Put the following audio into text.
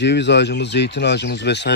Ceviz ağacımız, zeytin ağacımız vesaire.